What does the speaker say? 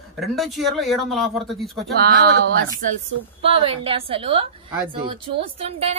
రెండు చీరలు 700 ఆఫర్ తో తీసుకొచ్చాం. అసలు సూపర్ అండి అసలు. సో చూస్తుంటేనే.